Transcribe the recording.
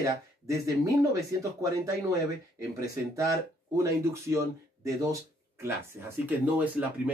Desde 1949 en presentar una inducción de dos clases. Así que no es la primera.